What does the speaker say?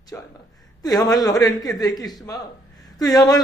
জয় মা, তুই আমার লরেনকে দেখিস মা, তুই আমার।